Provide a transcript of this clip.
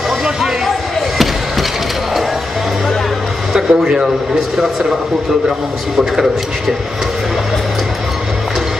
Tak bohužel, 222,5 kg musí počkat do příště.